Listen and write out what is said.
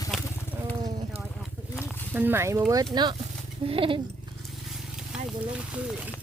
โอ้ ดอยออกไปอีก มันไหมบ่เบิดเนาะ ให้บ่ลงชื่อ.